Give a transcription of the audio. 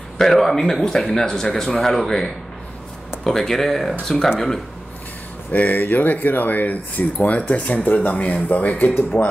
Pero a mí me gusta el gimnasio, o sea que eso no es algo que... Porque quiere hacer un cambio, Luis. Yo lo que quiero ver si con este entrenamiento, a ver qué tú puedes.